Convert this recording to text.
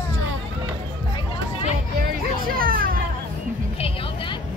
There you go. Okay, y'all done?